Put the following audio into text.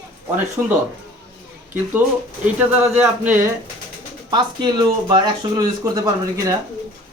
অনেক সুন্দর, কিন্তু এইটা দ্বারা যে আপনি 5 কিলো বা 100 কিলো ইউজ করতে পারবেন কিনা।